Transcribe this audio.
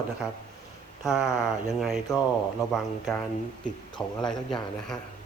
นะครับ ถ้ายังไงก็ระวังการติดของอะไรสักอย่างนะฮะ